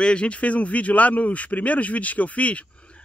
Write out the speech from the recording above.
A gente fez um vídeo lá nos primeiros vídeos que eu fiz.